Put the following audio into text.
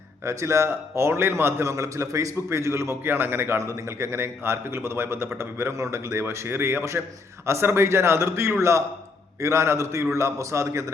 ചില ഓൺലൈൻ മാധ്യമങ്ങളും ചില ഫേസ്ബുക്ക് പേജുകളും ഒക്കെയാണ് അങ്ങനെ കാണുന്നത്. നിങ്ങൾക്ക് എങ്ങനെ ആർക്കെങ്കിലും അതുമായി ബന്ധപ്പെട്ട വിവരങ്ങളുണ്ടെങ്കിൽ ദയവായി ഷെയർ ചെയ്യുക. പക്ഷേ അസർബൈജാൻ അതിർത്തിയിലുള്ള, ഇറാൻ അതിർത്തിയിലുള്ള മൊസാദ് കേന്ദ്ര